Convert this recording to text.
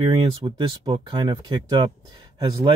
Experience with this book kind of kicked up has led